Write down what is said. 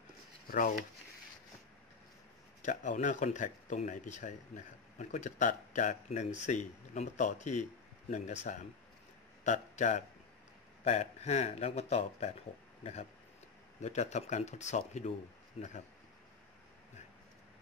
เรา จะเอาหน้า contact ตรงไหนไปใช้นะครับ มันก็จะตัดจาก 1 4แล้วมาต่อที่ 1 กับ 3 ตัดจาก 8 5 แล้วมาต่อ 8 6 นะครับ เดี๋ยวจะทำการทดสอบให้ดูนะครับ